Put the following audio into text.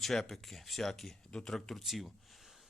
Чепики всякі до тракторців.